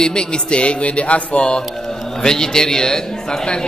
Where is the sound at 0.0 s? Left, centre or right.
Left.